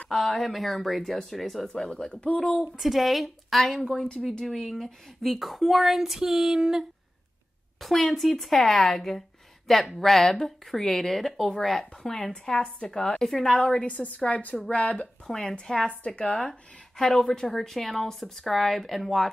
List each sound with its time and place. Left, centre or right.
0.1 s speech: centre; by 2.4 s left
2.8 s speech: centre
7.8 s speech: centre
13.5 s a woman's voice: left
15.2 s a woman's voice: centre
16.4 s speech: centre